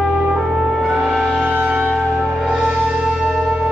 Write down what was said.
(no speech)